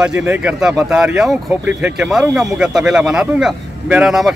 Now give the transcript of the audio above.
नहीं करता, बता रहा हूँ, खोपड़ी फेंक के मारूंगा, मुँह का तबेला बना दूंगा। मेरा नाम।